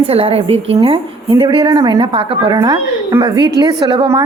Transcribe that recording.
எல்லாரும் எப்படி இருக்கீங்க? இந்த வீடியோவில் நம்ம என்ன பார்க்க போகிறோன்னா, நம்ம வீட்டிலேயே சுலபமாக